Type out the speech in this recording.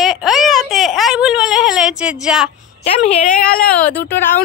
ওই হাতে, এই ভুল বলে ফেলেছে, যা কেম হেরে গেল দুটো রাউন্ড।